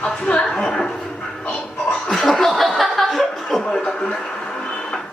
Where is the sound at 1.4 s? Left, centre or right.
Centre.